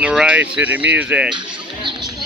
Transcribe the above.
The right to the music.